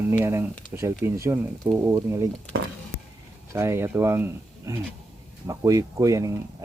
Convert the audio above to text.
Niya ng social pension tuo tingali say atuang makuykuy aning.